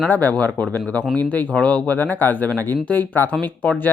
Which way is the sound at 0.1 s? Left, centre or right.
Left.